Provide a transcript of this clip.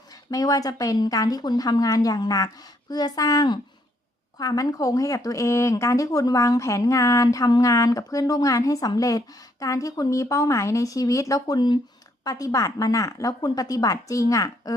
ไม่ว่าจะเป็นการที่คุณทำงานอย่างหนัก เพื่อสร้าง ความมั่นคงให้กับตัวเอง การที่คุณวางแผนงานทำงานกับเพื่อนร่วมงานให้สำเร็จ การที่คุณมีเป้าหมายในชีวิต แล้วคุณปฏิบัติมันอะแล้วคุณปฏิบัติจริงอะ